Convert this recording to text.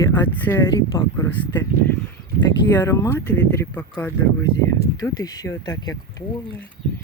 А це ріпак росте. Такий аромат від ріпака, друзі. Тут іще отак, як поле.